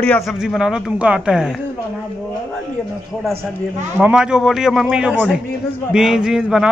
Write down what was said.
बढ़िया सब्जी बना लो, तुमको आता है। बीन्स बना, बोला ना, बीन्स, थोड़ा सा बीन्स। मम्मा जो बोली है, मम्मी जो बोली, बीन्स बना।